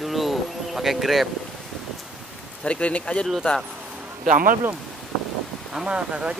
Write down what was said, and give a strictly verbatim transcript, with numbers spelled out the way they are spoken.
Dulu pakai Grab. Cari klinik aja dulu tak. Udah amal belum? Amal kakak aja.